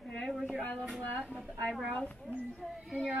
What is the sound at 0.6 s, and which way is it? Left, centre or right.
Speech, left.